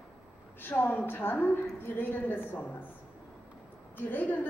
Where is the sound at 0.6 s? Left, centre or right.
Left.